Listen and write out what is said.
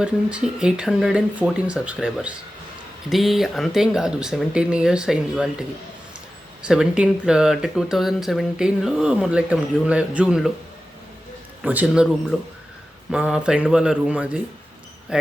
నుంచి 814 సబ్స్క్రైబర్స్. ఇది అంతేం కాదు, 17 ఇయర్స్ అయింది వాళ్ళకి. 17 అంటే 2017లో మొదలెట్టాం, జూన్లో ఒక చిన్న రూమ్లో, మా ఫ్రెండ్ వాళ్ళ రూమ్ అది.